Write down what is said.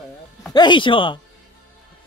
এই শোয়া।